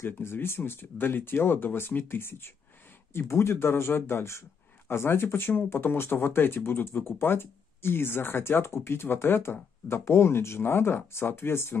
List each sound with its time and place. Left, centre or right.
0.0 s speech: left